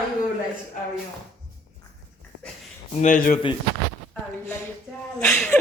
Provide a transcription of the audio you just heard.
આવી લાવીશ, આવી. નહીં જોતી. આવી લાવીશ, ચાલ.